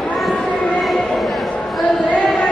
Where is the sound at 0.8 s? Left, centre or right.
Centre.